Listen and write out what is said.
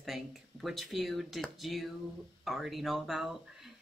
Think which few did you already know about?